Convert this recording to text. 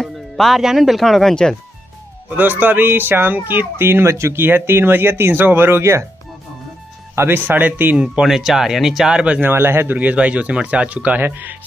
पार जाना पहले खाना खान चल। तो दोस्तों अभी शाम की 3 बज चुकी है, 3 बज गया, 300 ओवर हो गया। अभी 3:30 3:45 यानी 4 बजने वाला है। दुर्गेश भाई जोशीमठ से आ चुका है।